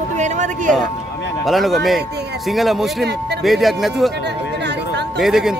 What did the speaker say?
වෙනවද කියලා. බලන්නකෝ මේ සිංහල මුස්ලිම් භේදයක් නැතුව භේදකින්.